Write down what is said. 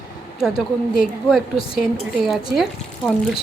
যতক্ষণ দেখবো একটু সেন্ট উঠে গেছে, গন্ধ।